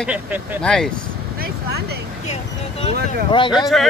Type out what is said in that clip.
Nice. Nice landing. Thank you. That was awesome. All right, guys.